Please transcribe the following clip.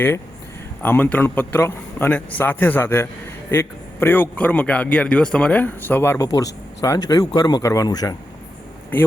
આમંત્રણ પત્ર અને સાથે સાથે એક પ્રયોગ કર્મ કે 11 દિવસ તમારે સવાર, બપોર, સાંજ કયું કર્મ કરવાનું છે એ.